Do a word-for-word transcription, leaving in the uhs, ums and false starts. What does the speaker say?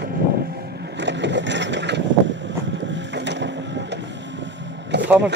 삼월.